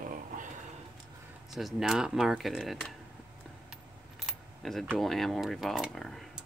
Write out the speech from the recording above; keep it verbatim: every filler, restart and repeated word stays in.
It says not marketed as a dual ammo revolver.